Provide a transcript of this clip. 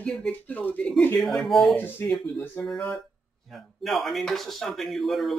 Give it clothing. Can we roll to see if we listen or not? No. No, I mean, this is something you literally.